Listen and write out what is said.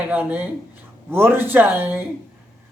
కానీ ఒరిస్సాని.